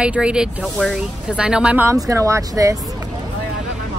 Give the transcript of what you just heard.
Hydrated, don't worry, because I know my mom's gonna watch this.